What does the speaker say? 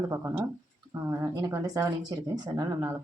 பார்க்கணும். எனக்கு வந்து 7 இன்ச் இருக்குது. ஸோ அதனால் நம்ம